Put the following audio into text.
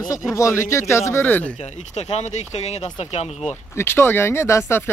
Qurbonlikka yetkazib beraylik. Ikkita, kamida ikkita olganga доставка miz bor. Ikkita olganga доставка.